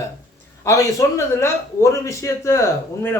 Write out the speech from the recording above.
அவங்க சொன்னதில் ஒரு விஷயத்த உண்மையில.